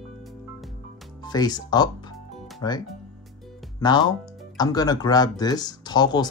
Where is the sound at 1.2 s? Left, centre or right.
Centre.